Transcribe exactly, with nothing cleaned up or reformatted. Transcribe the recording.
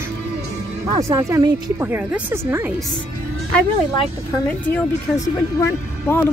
Wow, there's not that many people here. This is nice. I really like the permit deal because you weren't wall to